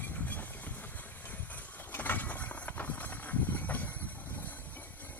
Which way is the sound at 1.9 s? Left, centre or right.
Left.